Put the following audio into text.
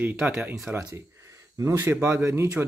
Instalației. Nu se bagă niciodată.